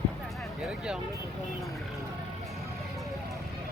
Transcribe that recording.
இறக்கி அவங்களே.